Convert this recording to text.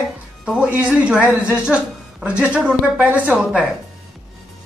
तो वो इजीली जो है रजिस्टर्ड उनमें पहले से होता है।